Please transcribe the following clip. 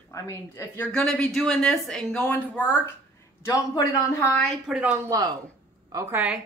I mean, if you're gonna be doing this and going to work, don't put it on high, put it on low, okay?